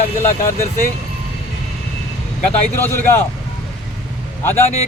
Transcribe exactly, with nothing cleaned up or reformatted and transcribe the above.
జిల్లా కార్యదర్శి. గత ఐదు రోజులుగా అదానీ.